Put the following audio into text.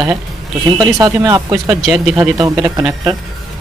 है। तो सिंपली साथियों मैं आपको इसका जैक दिखा देता हूँ पहले, कनेक्टर।